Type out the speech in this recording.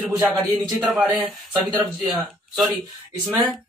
त्रिभुजाकार, ये नीचे की तरफ आ रहे हैं सभी तरफ, सॉरी इसमें।